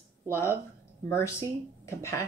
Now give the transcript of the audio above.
Love, mercy, compassion.